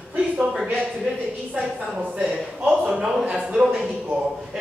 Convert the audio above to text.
Please don't forget to visit Eastside San Jose, also known as Little Mexico.